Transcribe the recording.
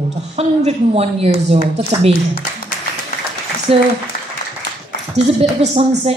101 years old. That's amazing. So, there's a bit of a sunset.